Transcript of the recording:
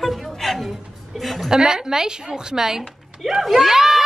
Een meisje volgens mij. Ja! Ja!